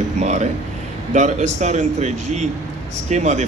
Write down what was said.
Mare, dar ăsta ar întregi schema de